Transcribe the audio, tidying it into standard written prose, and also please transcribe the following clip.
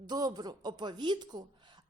Добру оповідку